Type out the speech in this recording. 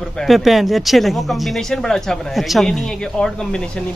पे पहन ले, अच्छे लगेंगे। वो कॉम्बिनेशन बड़ा अच्छा बनाएगा। अच्छा ये नहीं है कि ऑड कॉम्बिनेशन नहीं।